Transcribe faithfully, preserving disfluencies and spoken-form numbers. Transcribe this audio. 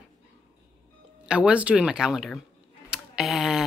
I was doing my calendar, and